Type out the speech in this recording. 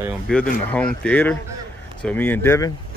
I'm building the home theater. So me and Devin,